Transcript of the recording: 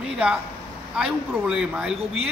Mira, hay un problema. El gobierno.